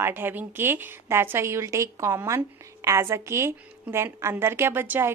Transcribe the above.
Part having k, that's why you will take common as a k. Then अंदर क्या बच जाएगा?